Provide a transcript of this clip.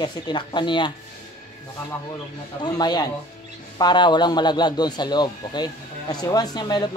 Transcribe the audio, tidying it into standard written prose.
Kasi tinakpan niya. Baka mahulog na Tama yan. Para walang malaglag doon sa loob, okay? Kasi once na may loob.